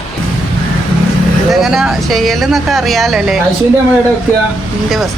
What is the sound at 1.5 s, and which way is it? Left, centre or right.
Speech, centre.